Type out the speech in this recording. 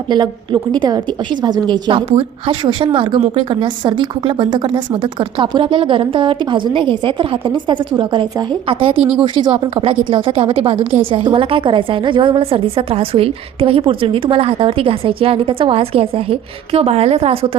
आपल्याला लोखंडी तव्यावरती अशीच भाजून घ्यायची आहे. कापूर हा श्वसन मार्ग मोकळे करण्यास, सर्दी खोकला बंद करण्यास मदत करतो. कापूर आपल्याला गरम तव्यावरती भाजून नाही घ्यायचा आहे, तर हातानेच त्याचा चुरा करायचा आहे. आता या तिन्ही गोष्टी जो आपण कपडा घेतला होता त्यामध्ये बांधून घ्यायचा आहे. तुम्हाला काय करायचं आहे ना, जेव्हा तुम्हाला सर्दीचा त्रास होईल तेव्हा ही पुरचुंडी तुम्हाला हातावरती घासायची आहे आणि त्याचा वास घ्यायचा आहे किंवा बाळाला त्रास होत.